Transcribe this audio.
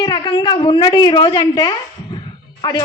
రకంగా ఉన్నాడు ఈ రోజు అంటే అది.